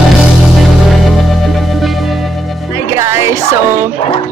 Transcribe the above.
Hi guys! So,